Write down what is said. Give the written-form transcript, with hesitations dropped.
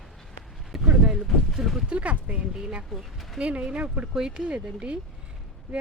చిక్కుడుకాయలు గుత్తులు గుత్తులు కాస్తాయండి నాకు. నేనైనా ఇప్పుడు కొయ్యట్లేదండి.